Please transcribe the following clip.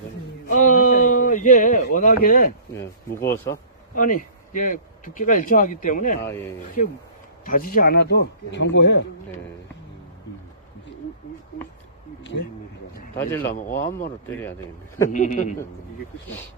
이게 워낙에 예, 무거워서? 아니, 이게 두께가 일정하기 때문에 아, 예, 예. 크게 다지지 않아도 견고해요. 예. 다지려면 오함머로 때려야 되겠네. 이게 끝이야.